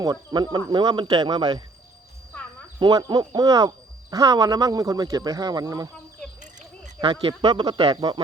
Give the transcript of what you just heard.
หมดมันเหมือนว่ามันแตกมาใหม่ เมื่อ 5 วันแล้วมั้งมีคนมาเก็บไป5 วันแล้วมั้ง หาเก็บปุ๊บมันก็แตกมา